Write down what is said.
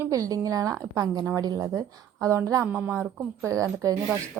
ഈ ബിൽഡിങ്ങിലാണ് ഇപ്പം അംഗനവാടി ഉള്ളത്. അതുകൊണ്ട് തന്നെ അമ്മമാർക്കും കഴിഞ്ഞ പ്രാവശ്യത്തെ.